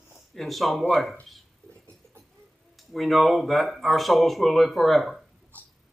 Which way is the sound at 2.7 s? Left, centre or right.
Centre.